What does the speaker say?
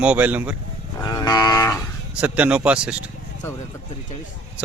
Mobile number 9765 7443.